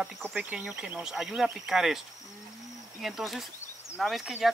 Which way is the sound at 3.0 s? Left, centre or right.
Centre.